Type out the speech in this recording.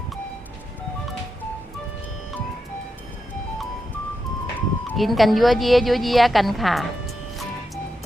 กินกันยั้วเยี้ยยั้วเยี้ยกันค่ะ